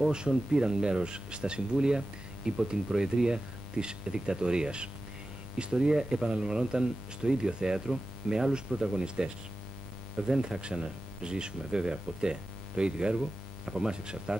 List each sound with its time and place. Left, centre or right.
0.1 s speech: centre